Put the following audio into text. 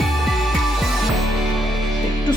একটু।